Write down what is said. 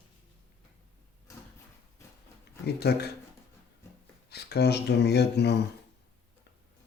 I tak z każdą jedną.